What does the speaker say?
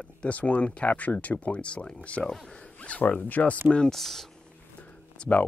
This one, Kaptured 2-point sling. So as far as adjustments, it's about